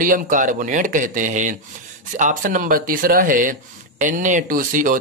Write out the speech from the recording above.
Carbonate कहते हैं। Option number तीसरा है Na2CO3।